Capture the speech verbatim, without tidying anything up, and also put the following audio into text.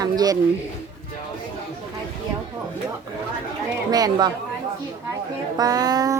น้ำเย็น แม่นบ่ ป้า